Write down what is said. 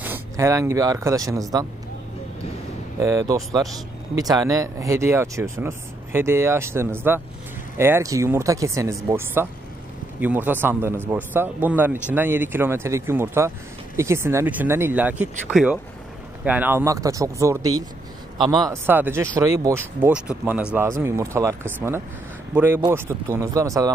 Herhangi bir arkadaşınızdan dostlar bir tane hediye açıyorsunuz. Hediyeyi açtığınızda eğer ki yumurta keseniz boşsa, yumurta sandığınız boşsa bunların içinden 7 kilometrelik yumurta ikisinden üçünden illaki çıkıyor. Yani almak da çok zor değil. Ama sadece şurayı boş boş tutmanız lazım, yumurtalar kısmını. Burayı boş tuttuğunuzda mesela ben